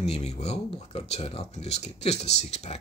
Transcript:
Knew me well. Like I'd turn up and just get just a six pack.